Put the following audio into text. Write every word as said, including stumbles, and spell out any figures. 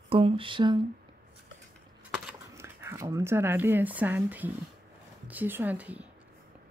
公升。好，我们再来练三题计算题。